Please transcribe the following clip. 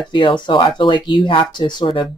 feel. So I feel like you have to sort of